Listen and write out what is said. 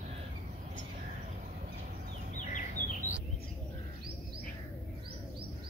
(no speech)